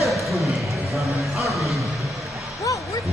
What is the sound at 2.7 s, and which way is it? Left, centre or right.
Basketball bounce, left.